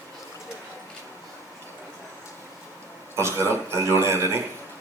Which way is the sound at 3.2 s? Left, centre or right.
Right.